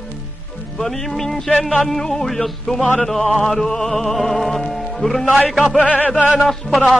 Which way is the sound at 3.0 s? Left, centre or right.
Centre.